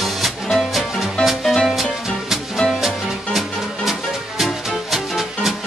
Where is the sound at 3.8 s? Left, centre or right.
Centre.